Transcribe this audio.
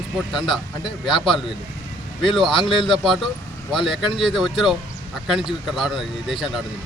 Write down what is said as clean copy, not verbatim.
Transport తండా అంటే వ్యాపారులు. వీళ్ళు ఆంగ్లేయులతో పాటు వాళ్ళు ఎక్కడి నుంచి అయితే వచ్చారో అక్కడి నుంచి ఇక్కడ రావడం, ఈ దేశాన్ని రావడం.